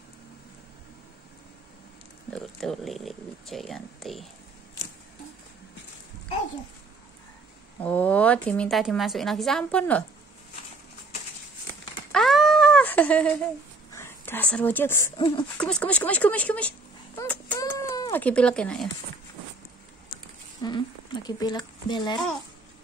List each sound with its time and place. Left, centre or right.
2.3 s a woman's voice: centre
7.8 s a woman's voice: centre
12.1 s cat: centre
13.9 s a woman's voice: centre
17.2 s a sound: centre
20.6 s speech: centre